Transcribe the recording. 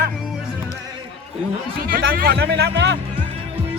มันดังก่อนนะไม่นับนะ